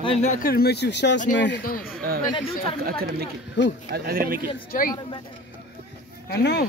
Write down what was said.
I could have made you shots, man. I couldn't make it. Who? I didn't make it. Straight. I know.